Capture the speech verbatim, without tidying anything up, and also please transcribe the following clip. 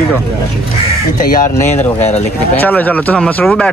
इत्थे यार नींदर वगैरह लिखदे पे। चलो चलो तुम मसरूफ।